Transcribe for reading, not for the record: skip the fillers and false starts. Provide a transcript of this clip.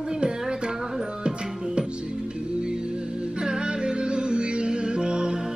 Marathon on TV.